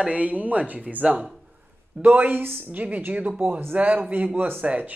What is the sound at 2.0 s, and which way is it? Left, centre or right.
Speech, right.